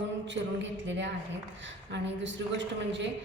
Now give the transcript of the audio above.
चिरून घेतलेले आहेत. आणि दुसरी गोष्ट म्हणजे.